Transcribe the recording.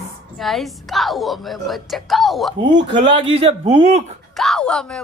Guys, કા હુઆ મેં બચ્ચા, કા હુઆ? ભૂખ લાગી છે, ભૂખ. કા હુઆ મેં?